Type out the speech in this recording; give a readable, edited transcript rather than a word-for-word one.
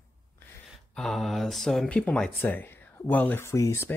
So, and people might say, well, if we